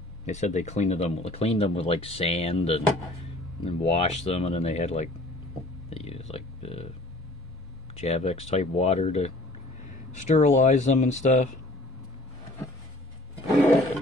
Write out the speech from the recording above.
They said they cleaned them with like sand and washed them, and then they had like, they used like the Javex type water to sterilize them and stuff.